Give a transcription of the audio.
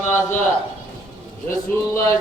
Namaza Resulullah.